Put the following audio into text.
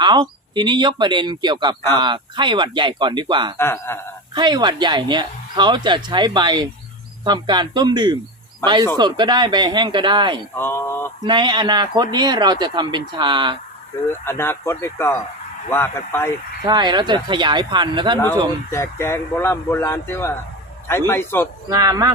เอาทีนี้ยกประเด็นเกี่ยวกับไข้หวัดใหญ่ก่อนดีกว่า ไข้หวัดใหญ่เนี่ยเขาจะใช้ใบทำการต้มดื่ม ใบสดก็ได้ใบแห้งก็ได้ อ๋อ ในอนาคตนี้เราจะทำเป็นชา คืออนาคตนี่ก็ว่ากันไป ใช่เราจะขยายพันธุ์นะท่านผู้ชม เราแจกแจงโบราณโบราณที่ว่า ใช้ใบสด งามมาก